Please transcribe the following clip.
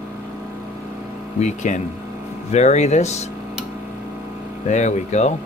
We can vary this. There we go.